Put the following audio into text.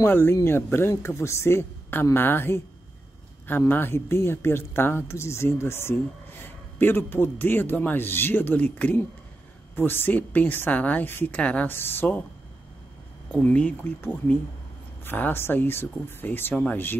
Uma linha branca você amarre, amarre bem apertado, dizendo assim: pelo poder da magia do alecrim, você pensará e ficará só comigo e por mim. Faça isso com fé, isso é uma magia.